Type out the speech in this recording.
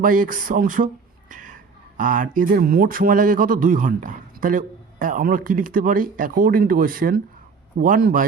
By x অংশ। আর এদের মোট সময় লাগে কত? 2 ঘন্টা। তাহলে আমরা কী লিখতে পারি? According to question, one by